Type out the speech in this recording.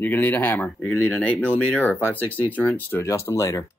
You're gonna need a hammer. You're gonna need an 8mm or a 5/16 wrench to adjust them later.